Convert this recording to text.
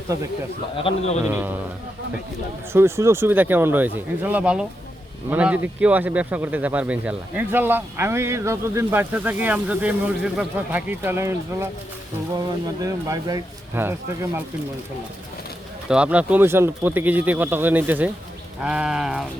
দেখতে আসছি। সুযোগ সুবিধা কেমন রয়েছে? ইনশাল্লাহ ভালো। মানে যদি কেউ আসে ব্যবসা করতে চায় পারবে ইনশাল্লাহ? ইনশাল্লাহ, আমি যতদিন বাঁচতে থাকি, আমি যদি এই মরিচের ব্যবসা থাকি তাহলে ইনশাল্লাহ মাধ্যমে বাই বাই কাছ থেকে মাল কিনবো ইনশাল্লাহ। তো আপনার কমিশন প্রতি কেজিতে কত করে নিতেছে? হ্যাঁ।